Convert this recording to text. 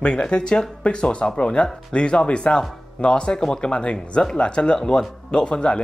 Mình lại thích chiếc Pixel 6 Pro nhất. Lý do vì sao? Nó sẽ có một cái màn hình rất là chất lượng luôn, độ phân giải lên.